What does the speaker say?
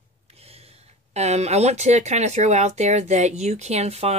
I want to kind of throw out there that you can